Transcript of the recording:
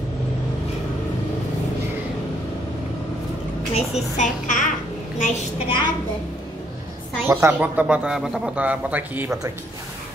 Mas se secar na estrada, só Bota, bota, bota, bota, bota, bota aqui, bota aqui.